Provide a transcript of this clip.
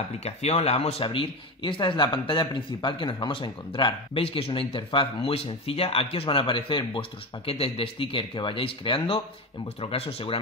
Aplicación, la vamos a abrir y esta es la pantalla principal que nos vamos a encontrar. Veis que es una interfaz muy sencilla, aquí os van a aparecer vuestros paquetes de sticker que vayáis creando, en vuestro caso seguramente.